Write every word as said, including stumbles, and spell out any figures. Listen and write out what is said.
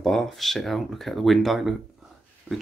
Bath, sit out, look out the window, look. The